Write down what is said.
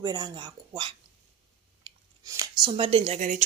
Okubeera ng'akuwa. So mbadde njagala ekyo.